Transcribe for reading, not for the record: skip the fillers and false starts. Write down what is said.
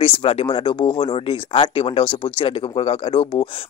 Wala di man adobohon or di ate man daw supod sila di ko adobo.